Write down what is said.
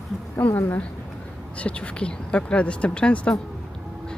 Tu mamy sieciówki, to akurat jestem często.